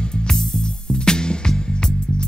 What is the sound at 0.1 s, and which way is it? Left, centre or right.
Music, centre.